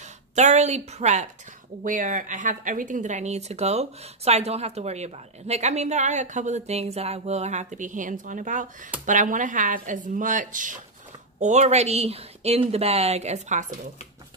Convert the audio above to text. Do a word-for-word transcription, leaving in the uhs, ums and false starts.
Thoroughly prepped where I have everything that I need to go, so I don't have to worry about it. Like, I mean, there are a couple of things that I will have to be hands-on about, but I wanna have as much already in the bag as possible.